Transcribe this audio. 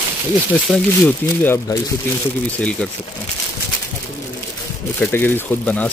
इसमें इस तरह की भी होती हैं कि आप 250-300 की भी सेल कर सकते हैं। ये कैटेगरीज खुद बना।